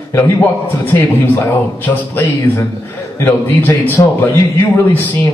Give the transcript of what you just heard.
You know, he walked to the table, he was like, oh, Just Blaze and, you know, DJ Toomp. Like, you really seem